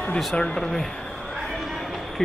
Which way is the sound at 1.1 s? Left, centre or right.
Centre.